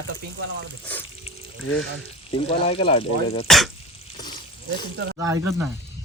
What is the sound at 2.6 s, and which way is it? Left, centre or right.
Speech, left.